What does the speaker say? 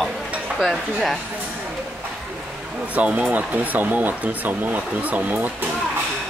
Quanto já? Salmão, atum, salmão, atum, salmão, atum, salmão, atum.